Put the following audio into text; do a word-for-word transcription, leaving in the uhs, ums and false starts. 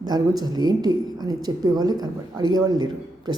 దాని గురించి అసలు ఏంటి అని చెప్పేవాళ్ళే కనపడ అడిగేవాళ్ళు లేరు.